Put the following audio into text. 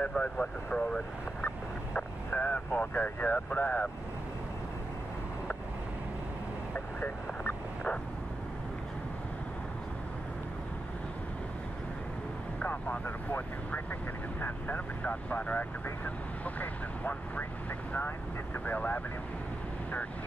Advise Westchester already. 10-4, okay, yeah, that's what I have. Thank you, okay. Compound to the 42 precinct, getting a 10-10 of the shot spotter activation. Location is 1369 Intervale Avenue, 13.